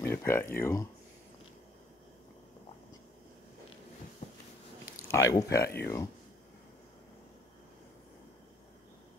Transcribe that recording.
Me to pat you? I will pat you.